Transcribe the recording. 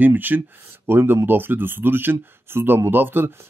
Him için. O him de mudaflidir. Sudur için. Sudur da mudaftır.